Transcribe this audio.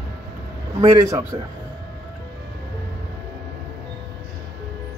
मेरे हिसाब से।